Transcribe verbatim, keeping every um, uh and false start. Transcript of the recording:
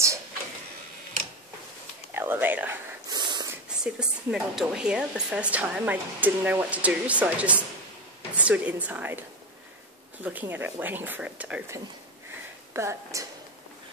Elevator. See this metal door here? The first time I didn't know what to do, so I just stood inside looking at it, waiting for it to open. But